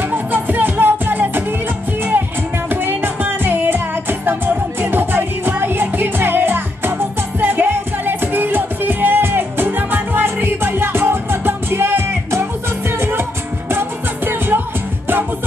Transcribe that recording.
Vamos a hacerlo al estilo Chie, una buena manera que estamos rompiendo Kairiwa y Quimera. Vamos a hacerlo al estilo Chie, una mano arriba y la otra también. Vamos a hacerlo, vamos a hacerlo, vamos.